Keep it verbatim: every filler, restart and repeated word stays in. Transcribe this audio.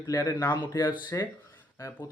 প্লেয়ারের নাম উঠে আসছে।